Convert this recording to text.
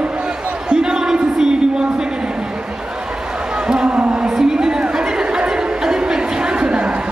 You know I need to see you do one thing in it. Oh, see, I didn't make time for that.